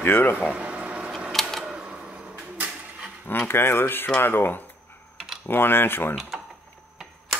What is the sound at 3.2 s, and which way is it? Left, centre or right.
Speech, left.